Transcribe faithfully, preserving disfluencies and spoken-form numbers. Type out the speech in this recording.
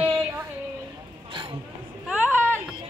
Okay. Hi!